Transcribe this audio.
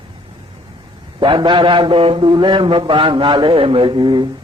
သတ္တရတော သူလည်းမပါ ငါလည်းမရှိ။